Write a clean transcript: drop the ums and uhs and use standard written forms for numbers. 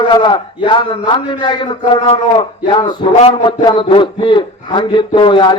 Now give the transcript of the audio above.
ಯಾನ ನನ್ನ ಮ್ಯಾಗಿನ ಕರ್ಣನೋ ಯಾನ ಸುಬಾನ್ ಮತ್ಯಾನ ದೋಸ್ತಿ ಹಂಗಿತ್ತು ಯಾರಿ.